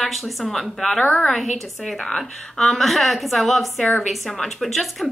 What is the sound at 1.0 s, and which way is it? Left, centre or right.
Speech, left.